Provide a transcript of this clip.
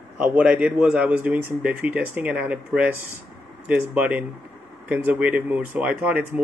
What I did was I was doing some battery testing and I pressed this button, conservative mode. So I thought it's more